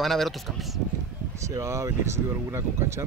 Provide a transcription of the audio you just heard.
Van a haber otros cambios. Se va a venir sin duda alguna Concachampions.